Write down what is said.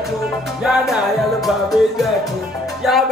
Yana yɛlɛ ba be gyɛto.